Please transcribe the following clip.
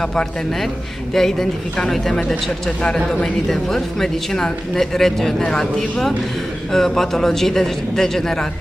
Parteneri de a identifica noi teme de cercetare în domenii de vârf, medicina regenerativă, patologii degenerative.